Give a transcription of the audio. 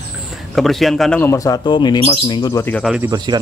Kebersihan kandang nomor 1, minimal seminggu 2-3 kali dibersihkan.